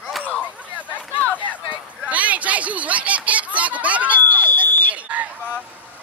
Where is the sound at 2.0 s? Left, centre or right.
Right.